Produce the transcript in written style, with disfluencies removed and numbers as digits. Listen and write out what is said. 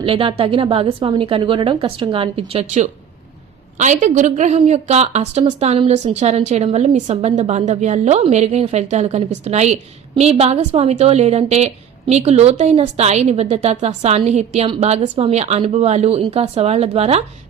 లేదా తగిన భాగస్వామిని కనుగొనడం కష్టంగా అనిపించవచ్చు. అయితే గురుగ్రహం యొక్క అష్టమ స్థానంలో సంచారం చేయడం వల్ల మీ సంబంధ బాంధవ్యాల్లో మెరుగైన ఫలితాలు కనిపిస్తున్నాయి. మీ భాగస్వామితో లేదంటే మీకు లోతైన స్థాయి నిబద్ధత, సాన్నిహిత్యం, భాగస్వామ్య అనుభవాలు ఇంకా సవాళ్ల ద్వారా.